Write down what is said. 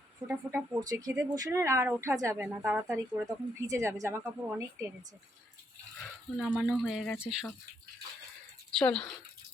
ফোঁটা ফোঁটা পড়ছে, খেতে বসে না আর ওঠা যাবে না তাড়াতাড়ি করে, তখন ভিজে যাবে, জামা কাপড় অনেক টেনেছে। নামানো হয়ে গেছে সব, চলো।